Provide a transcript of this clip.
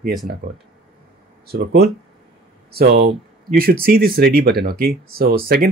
PSN account. Super cool. So you should see this ready button. Okay, so second